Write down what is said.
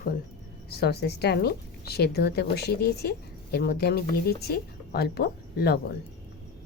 সসেসটা আমি সেদ্ধ হতে বসিয়ে দিয়েছি। এর মধ্যে আমি দিয়ে দিচ্ছি অল্প লবণ।